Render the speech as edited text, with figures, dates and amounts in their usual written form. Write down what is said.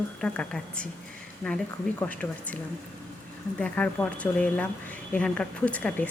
কাটাচ্ছি, নাহলে খুবই কষ্ট পাচ্ছিলাম। দেখার পর চলে এলাম এখানকার ফুচকা টেস্ট।